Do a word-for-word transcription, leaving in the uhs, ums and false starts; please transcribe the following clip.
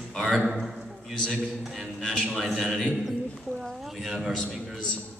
Art, music, and national identity. We have our speakers.